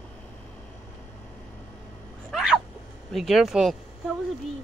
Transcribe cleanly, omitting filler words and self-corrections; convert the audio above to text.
Be careful. That was a bee.